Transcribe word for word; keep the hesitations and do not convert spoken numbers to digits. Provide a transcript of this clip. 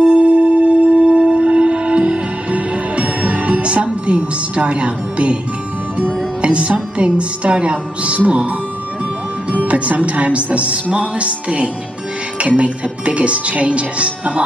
Some things start out big, and some things start out small. But sometimes the smallest thing can make the biggest changes of all.